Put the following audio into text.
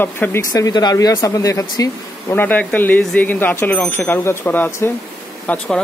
সব ফ্যাব্রিক্সের ভিতরে। আর ভিউয়ার্স আপনাদের দেখাচ্ছি ওনাটা একটা লেস দিয়ে কিন্তু আঁচলের অংশে কারুকাজ করা আছে, কাজ করা।